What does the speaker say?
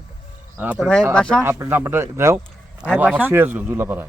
আর তো ভাইয়ের বাসা? আপনার নাম্বারটা দাও। আমার ভাইয়ের বাসা? সিরাজগঞ্জ উল্লাপাড়া।